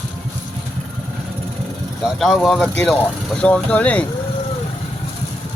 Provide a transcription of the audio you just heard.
Tak tahu berapa kilo. Besar betul ni.